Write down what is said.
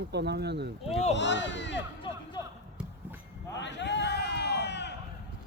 건 하면은 되게 돈 많이 들어.